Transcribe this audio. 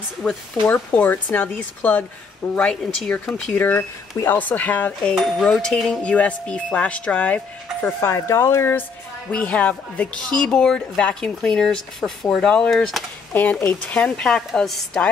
With 4 ports. Now these plug right into your computer. We also have a rotating USB flash drive for $5. We have the keyboard vacuum cleaners for $4 and a 10-pack of